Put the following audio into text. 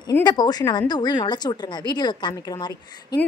இந்த போர்ஷனை வந்து உள்ளே நுழைச்சி விட்ருங்க, வீடியோவில் காமிக்கிற மாதிரி. இந்த